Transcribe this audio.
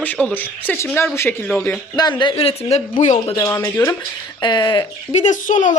Olur. Seçimler bu şekilde oluyor. Ben de üretimde bu yolda devam ediyorum. Bir de son olarak